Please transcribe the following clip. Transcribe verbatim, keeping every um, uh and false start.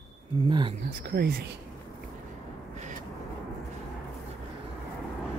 Man, that's crazy.